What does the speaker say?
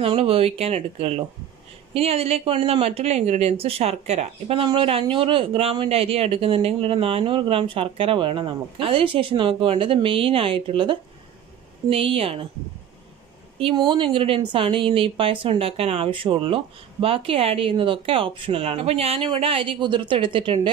നമ്മൾ വേവിക്കാൻ എടുക്കുകയുള്ളൂ. ഇനി അതിലേക്ക് വേണ്ടുന്ന മറ്റുള്ള ഇൻഗ്രീഡിയൻസ് ശർക്കര. ഇപ്പം നമ്മളൊരു 500 ഗ്രാമിന്റെ അരി എടുക്കുന്നുണ്ടെങ്കിൽ ഒരു 400 ഗ്രാം ശർക്കര വേണം നമുക്ക്. അതിനുശേഷം നമുക്ക് വേണ്ടത് മെയിനായിട്ടുള്ളത് നെയ്യാണ്. ഈ 3 ഇൻഗ്രീഡിയൻസാണ് ഈ നെയ്പ്പായസം ഉണ്ടാക്കാൻ ആവശ്യമുള്ളൂ. ബാക്കി ആഡ് ചെയ്യുന്നതൊക്കെ ഓപ്ഷണലാണ്. അപ്പോൾ ഞാനിവിടെ അരി കുതിർത്തെടുത്തിട്ടുണ്ട്.